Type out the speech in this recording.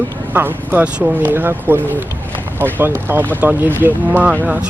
อ้าวก็ช่วงนี้นะฮะคน ออกมาตอนเย็นเยอะมากนะฮะ